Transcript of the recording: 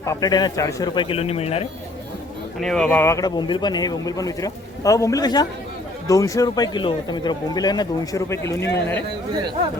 पापलेट आहे ना 400 रुपये किलोनी मिळणार आहे. आणि भावाकडे बोंबील पण आहे, बोंबील पण विचारा. बोंबील कशा? 200 रुपये किलो. तर मित्र, बोंबील आहे ना 200 रुपये किलोनी मिळणार आहे.